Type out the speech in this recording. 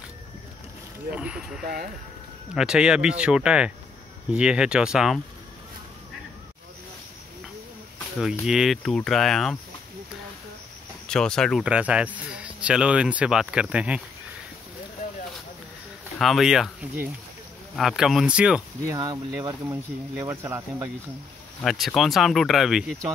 ये अभी तो छोटा है। अच्छा, ये अभी छोटा है। ये है चौसा आम। तो ये टूट रहा है आम, चौसा टूट रहा है शायद। चलो इनसे बात करते हैं। हाँ भैया जी, आपका मुंशी हो? जी हाँ, लेबर के मुंशी, लेबर चलाते हैं बगीचे में। अच्छा, कौन सा आम टूट रहा है अभी? ये।